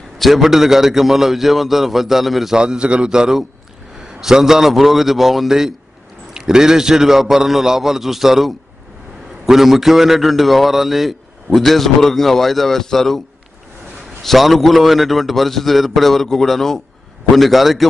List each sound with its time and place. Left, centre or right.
0.2 s a man's voice: centre
2.5 s a man's voice: centre
14.2 s a man's voice: centre